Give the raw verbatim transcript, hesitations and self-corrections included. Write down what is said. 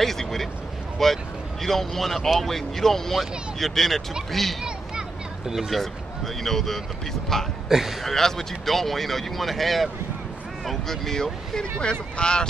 Crazy with it, but you don't want to always, you don't want your dinner to be the piece The dessert. of, you know, the, the piece of pie. That's what you don't want. You know, you want to have a good meal. Then you go have some pie.